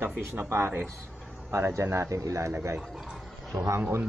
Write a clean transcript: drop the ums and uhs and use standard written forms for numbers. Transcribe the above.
Fish na pares para dyan natin ilalagay. So hang on.